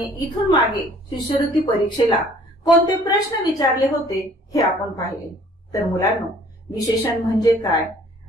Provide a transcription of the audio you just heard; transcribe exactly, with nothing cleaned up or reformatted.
इथून मागे शिष्यवृत्ती परीक्षेला कोणते प्रश्न विचारले होते हे आपण पाहिले. तर मुलांनो, विशेषण म्हणजे काय?